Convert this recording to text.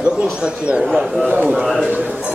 לא כמו משחת שיניים.